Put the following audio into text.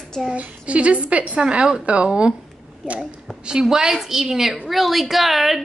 She just spit some out though. Yeah. She was eating it really good.